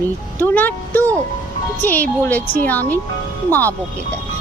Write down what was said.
নৃত্যনাট্য যেই বলেছি আমি, মা বকে দেয়।